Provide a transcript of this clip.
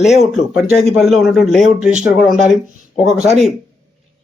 లేఅవుట్లు, పంచాయతీ పరిధిలో ఉన్నటువంటి లేఅవుట్ రిజిస్టర్ కూడా ఉండాలి. ఒక్కొక్కసారి.